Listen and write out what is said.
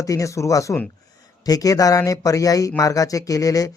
सुरू असून ठेकेदाराने पर्यायी मार्गाचे केलेले.